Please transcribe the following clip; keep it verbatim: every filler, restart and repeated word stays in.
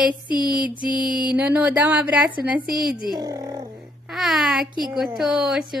Cid, Nono, dá um abraço na Cid. Ah, que gostoso.